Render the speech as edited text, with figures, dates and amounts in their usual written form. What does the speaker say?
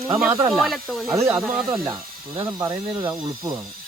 അത് മാത്രല്ല, പോലെ തോന്നി. അത് മാത്രല്ല, തോന്നിയാസം പറയുന്നതിനൊരു ഉളുപ്പ് വേണം.